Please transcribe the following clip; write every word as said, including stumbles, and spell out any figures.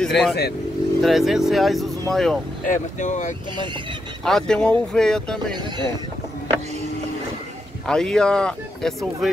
trezentos. trezentos reais os maiores. É, mas tem uma aqui mais. Ah, tem uma uveia também, né? É. Aí a, essa uveia.